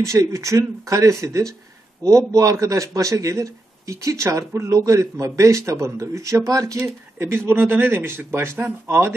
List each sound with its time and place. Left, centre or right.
0.0 s a man's voice: right
7.2 s speech: right